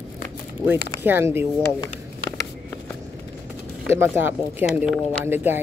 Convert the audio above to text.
With Candy Wow. They talk about Candy Wow and the guy.